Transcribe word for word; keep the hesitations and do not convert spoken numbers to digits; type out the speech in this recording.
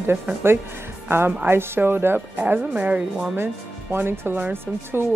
Differently. Um, I showed up as a married woman wanting to learn some tools.